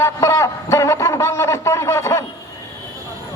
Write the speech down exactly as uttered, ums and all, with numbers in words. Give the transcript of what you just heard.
আপনারা যারা নতুন বাংলাদেশ তৈরি করেছেন।